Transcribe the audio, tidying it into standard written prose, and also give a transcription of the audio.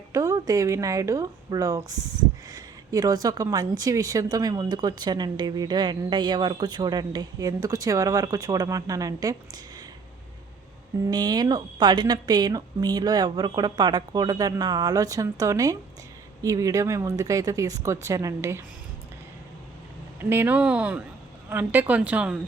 To Devi Naidu blogs. ఈరోజు ఒక మంచి విషయంతో మేము ముందుకు వచ్చానండి. వీడియో ఎండ్ అయ్యే వరకు చూడండి. ఎందుకు చివరి వరకు చూడమంటున్నానంటే, నేను పడిన పెయిన్ మీలో ఎవరు కూడా పడకూడదన్న ఆలోచనతోనే ఈ వీడియో మేము ముందుకైతే తీసుకొచ్చానండి. నేను అంటే కొంచెం